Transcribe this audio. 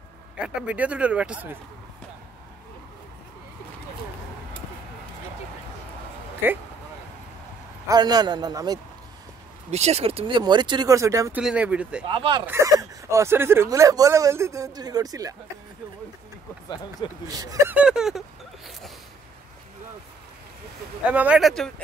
একটা ভিডিও তুলে একটা ছবি। ওকে, আর না না না না, আমি বিশ্বাস করি তুমি যে মরিচ চুরি করছো ওটা আমি তুলি নাই ভিডিওতে। আবার? ও সরি সরি, বলে বলে বলতে তুমি চুরি করছিলা। এ মামা, এটা।